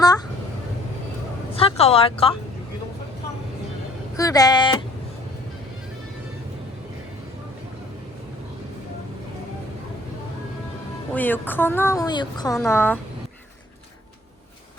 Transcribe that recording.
나? 살까 말까? 유기농 설탕. 그래. 우유 코너, 우유 코너.